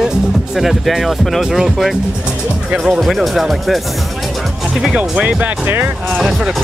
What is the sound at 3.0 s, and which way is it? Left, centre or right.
Speech, centre.